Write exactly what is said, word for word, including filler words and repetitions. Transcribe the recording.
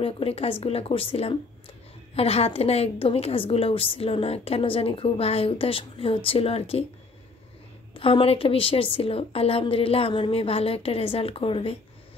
করে কাজগুলো করছিলাম, আর হাতে না একদমই কাজগুলো উঠছিল না, কেন জানি খুব হাই উতাস মনে হচ্ছিলো আর কি। তো আমার একটা বিশ্বাস ছিল আলহামদুলিল্লাহ আমার মেয়ে ভালো একটা রেজাল্ট করবে।